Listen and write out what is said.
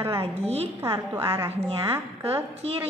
Lagi kartu arahnya ke kiri.